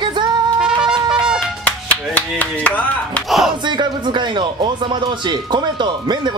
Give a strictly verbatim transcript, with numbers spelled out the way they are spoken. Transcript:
決。炭水化物界の王様同士、米と麺でご